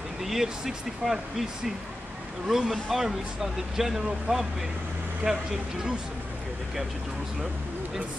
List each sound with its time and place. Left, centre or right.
0.2 s speech: centre
2.4 s speech: centre
5.2 s speech: right